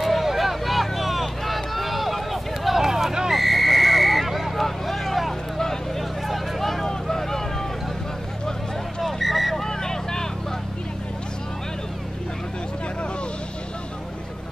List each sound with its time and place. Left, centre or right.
0.0 s vehicle: centre
2.8 s a sound: centre
3.3 s a sound: centre
4.6 s vehicle: centre
7.1 s vehicle: centre
9.0 s vehicle: centre
9.6 s vehicle: centre